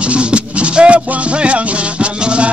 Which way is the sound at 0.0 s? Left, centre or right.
Right.